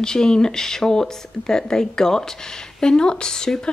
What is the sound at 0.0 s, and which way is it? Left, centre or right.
Speech, centre.